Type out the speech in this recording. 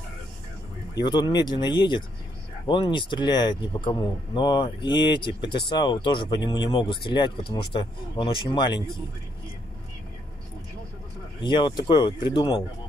И вот он медленно едет, он не стреляет ни по кому, но и эти ПТСАУ тоже по нему не могут стрелять, потому что он очень маленький. Я вот такой вот придумал.